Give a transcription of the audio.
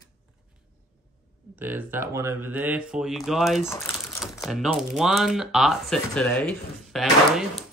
There's that one over there for you guys. And not one art set today for family.